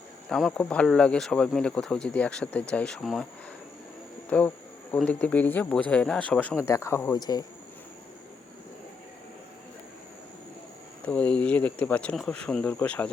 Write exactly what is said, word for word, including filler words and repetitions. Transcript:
তো আমার খুব ভালো লাগে সবাই মিলে কোথাও যদি একসাথে যাই সময়, তো কোন দিক দিয়ে বেরিয়ে যায় বোঝা যায় না, আর সবার সঙ্গে দেখা হয়ে যায়। তো এই যে দেখতে পাচ্ছেন খুব সুন্দর করে সাজা।